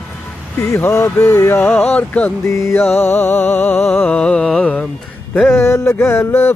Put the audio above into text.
কি হবে আর কান্দিয়া, তেল গেলে।